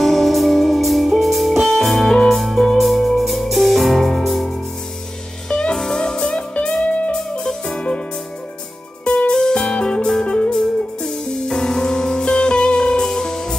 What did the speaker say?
(no speech)